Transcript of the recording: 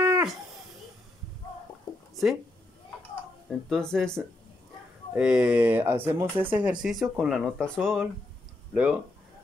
¿Sí? Entonces, hacemos ese ejercicio con la nota sol. Luego.